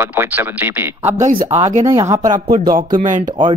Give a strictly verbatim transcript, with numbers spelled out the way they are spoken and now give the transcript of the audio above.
अब गाइज आगे ना यहाँ पर आपको डॉक्यूमेंट और।